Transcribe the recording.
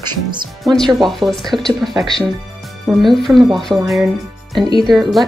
Once your waffle is cooked to perfection, remove from the waffle iron and either let